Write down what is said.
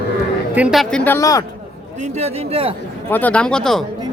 তিনটার লট। তিনটে। কত দাম কত?